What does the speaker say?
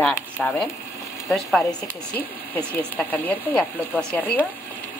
¿Saben? Entonces parece que sí está caliente, ya flotó hacia arriba.